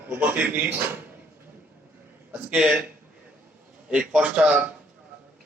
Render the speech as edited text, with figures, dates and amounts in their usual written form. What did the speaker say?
উপস্থিতি, আজকে এই খসড়া।